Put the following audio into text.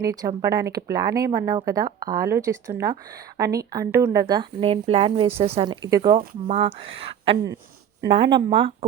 చంపడానికి ప్లాన్ ఏమన్నావు కదా, ఆలోచిస్తున్నా అని అంటూ ఉండగా, నేను ప్లాన్ వేసేసాను. ఇదిగో మా నానమ్మ.